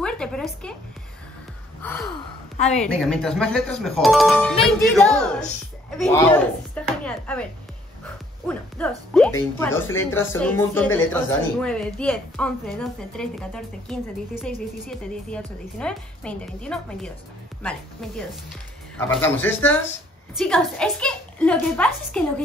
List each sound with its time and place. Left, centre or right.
0.0 s a sound: centre
1.8 s speech: centre
2.5 s a woman's voice: left
2.8 s a woman's voice: centre
8.5 s a woman's voice: centre